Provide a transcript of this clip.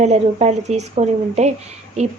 రూపాయలు తీసుకొని ఉంటే.